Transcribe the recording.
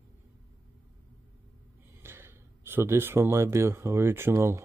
So this one might be original.